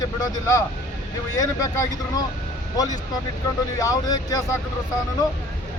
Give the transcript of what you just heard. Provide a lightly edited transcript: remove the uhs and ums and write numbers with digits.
ಬಿಡೋದಿಲ್ಲ. ನೀವು ಏನು ಬೇಕಾಗಿದ್ರು ಪೊಲೀಸ್ನವ್ರನ್ನ ಇಟ್ಕೊಂಡು ನೀವು ಯಾವುದೇ ಕೇಸ್ ಹಾಕಿದ್ರು ಸಹ.